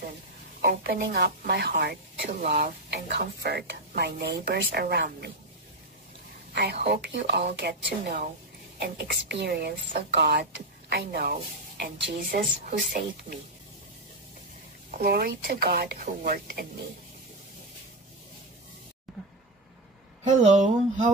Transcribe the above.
Opening up my heart to love and comfort my neighbors around me. I hope you all get to know and experience the God I know and Jesus who saved me. Glory to God who worked in me. Hello, how